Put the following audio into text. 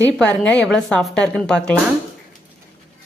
பாருங்கள் எவ்வளோ சாஃப்டாக இருக்குன்னு பார்க்கலாம்.